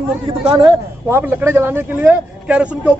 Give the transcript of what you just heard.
मूर्ति की दुकान है, वहाँ पर लकड़े जलाने के लिए केरोसिन के।